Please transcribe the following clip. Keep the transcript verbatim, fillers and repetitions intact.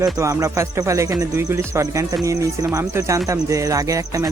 তো আমরা first of all এখানে দুই গুলি শর্ট গানটা নিয়ে নিয়েছিলাম। আমি তো জানতাম যে এর আগে একটা ম্যাচ।